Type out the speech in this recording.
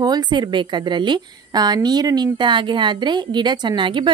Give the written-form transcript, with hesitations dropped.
Holes ಇರಬೇಕು ಅದರಲ್ಲಿ. ನೀರು ನಿಂತ ಹಾಗೆ ಆದರೆ ಗಿಡ ಚೆನ್ನಾಗಿ.